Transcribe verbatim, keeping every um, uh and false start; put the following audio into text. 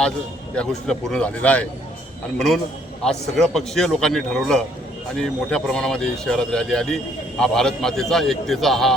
आज या गोष्टीला पूर्ण झालेला आहे आणि म्हणून आज सगळं पक्षीय लोकांनी ठरवलं आणि मोठ्या प्रमाणामध्ये शहरात रॅली आली. हा भारत मातेचा एकतेचा हा.